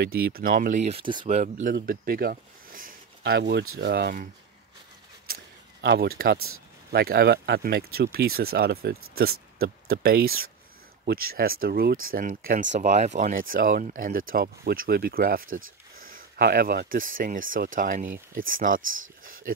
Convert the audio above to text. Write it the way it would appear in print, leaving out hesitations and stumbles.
Deep. Normally, if this were a little bit bigger, I would cut, like I'd make two pieces out of it. Just the base, which has the roots and can survive on its own, and the top, which will be grafted. However, this thing is so tiny, it's not.